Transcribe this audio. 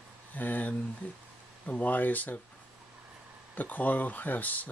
And the wires have, the coil has